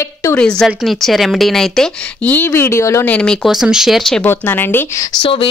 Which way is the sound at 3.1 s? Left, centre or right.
Centre.